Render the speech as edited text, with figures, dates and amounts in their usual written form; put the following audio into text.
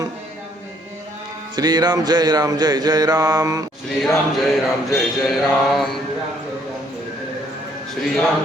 Shriram Jai Ram Jai Jai Ram. Shriram Jai Ram Jai Jai Ram. Shriram.